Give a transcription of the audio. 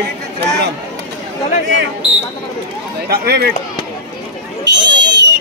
Wait.